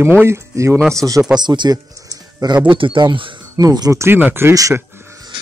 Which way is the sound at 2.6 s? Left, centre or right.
Right.